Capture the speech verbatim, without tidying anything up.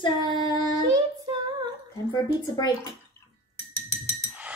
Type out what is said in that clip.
Pizza. Pizza. Time for a pizza break.